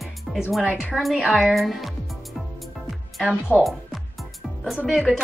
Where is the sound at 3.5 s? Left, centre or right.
Left.